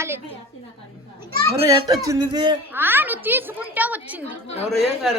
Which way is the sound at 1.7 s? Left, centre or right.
Centre.